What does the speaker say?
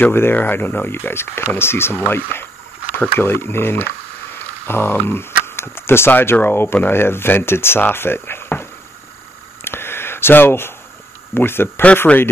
Over there, I don't know, you guys can kind of see some light percolating in. The sides are all open. I have vented soffit. So with the perforated